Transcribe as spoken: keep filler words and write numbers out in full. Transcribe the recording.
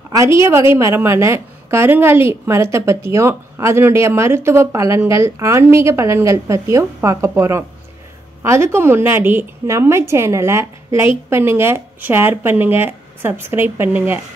அரிய வகை மரமான கருங்காலி மரத்தை பற்றியும் அதனுடைய மருத்துவ பலன்கள், ஆன்மீக பலன்கள் பற்றியும் பார்க்க போகிறோம். அதுக்கு முன்னாடி நம்ம சேனலை லைக் பண்ணுங்கள், ஷேர் பண்ணுங்கள், சப்ஸ்கிரைப் பண்ணுங்கள்.